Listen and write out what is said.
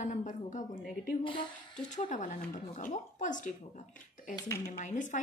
Number होगा वो negative होगा, जो छोटा वाला नंबर होगा वो पॉजिटिव होगा। तो ऐसे हमने -5।